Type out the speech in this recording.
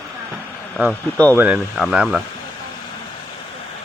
อ้าวพี่โต้ไปไหนนี่อาบน้ำเหรอ?